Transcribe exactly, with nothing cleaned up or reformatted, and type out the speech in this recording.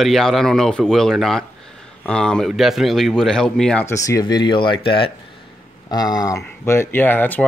Out. I don't know if it will or not. Um, it definitely would have helped me out to see a video like that. Um, but yeah, that's why.